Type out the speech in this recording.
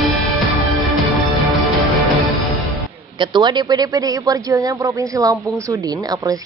Ketua DPD PDI Perjuangan Provinsi Lampung Sudin apresiasi.